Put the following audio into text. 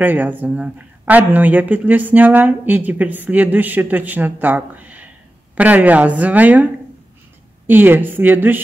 Провязанную. Одну я петлю сняла, и теперь следующую точно так провязываю. И следующую.